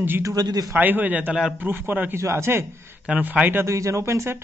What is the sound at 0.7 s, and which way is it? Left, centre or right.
A man's voice, right.